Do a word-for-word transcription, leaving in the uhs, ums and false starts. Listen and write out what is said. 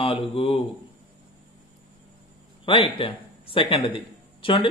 నాలుగు. రైట్, సెకండ్ది చూడండి.